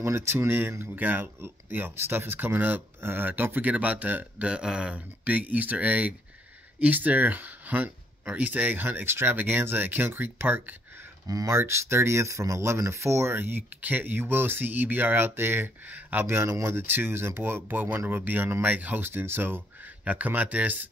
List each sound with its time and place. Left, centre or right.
0.0 s speech: right
0.9 s speech: right
4.5 s speech: centre; by 11.1 s right
11.4 s speech: right
13.4 s speech: right
13.7 s speech: right
16.3 s speech: right
16.7 s speech: right
17.6 s speech: right
19.0 s speech: right
20.1 s speech: right